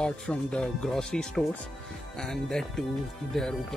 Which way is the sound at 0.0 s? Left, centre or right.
Centre.